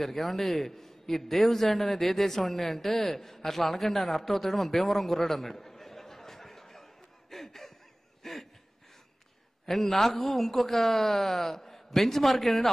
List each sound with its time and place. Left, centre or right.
0.0 s a man's voice: centre
8.2 s a sound: centre
9.7 s speech: centre